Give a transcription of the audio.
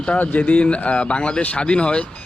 যেদিন বাংলাদেশ স্বাধীন হয়।